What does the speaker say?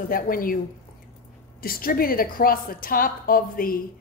So that when you distribute it across the top of the